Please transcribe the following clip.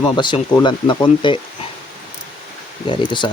Lumabas yung coolant na konti. Kaya dito sa